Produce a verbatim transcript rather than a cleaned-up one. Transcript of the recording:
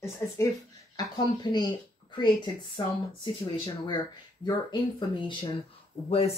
It's as if a company created some situation where your information was.